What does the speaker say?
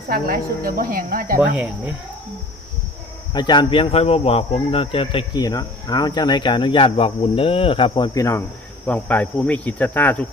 ซักหลายสุดก็บ่แห้งเนาะอาจารย์ บ่แห้งนี่ อาจารย์เพียงค่อยบ่บอกผมตั้งแต่ตะกี้เนาะเอาจังไหนก็อนุญาตบอกบุญเด้อครับพ่อพี่น้องว่างป่ายผู้มีจิตศรัทธาทุก